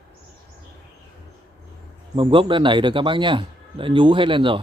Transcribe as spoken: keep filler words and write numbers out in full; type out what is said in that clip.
Mầm gốc đã nảy rồi các bác nhá, đã nhú hết lên rồi.